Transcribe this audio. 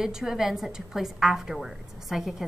To events that took place afterwards. A psychic has